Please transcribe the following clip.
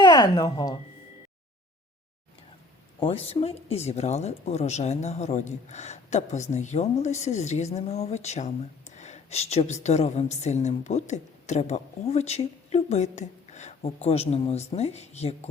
Зеленого. Ось ми і зібрали урожай на городі та познайомилися з різними овочами. Щоб здоровим, сильним бути, треба овочі любити. У кожному з них є.